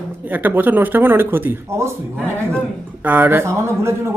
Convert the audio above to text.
একটা বছর নষ্ট হওয়া মানে অনেক ক্ষতি। অবশ্যই, অনেক। আর সামান্য ভুলের জন্য।